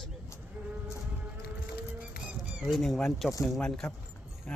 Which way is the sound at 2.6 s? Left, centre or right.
Centre.